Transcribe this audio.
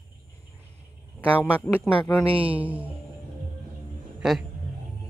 Cao mặt đứt mặt rồi nè.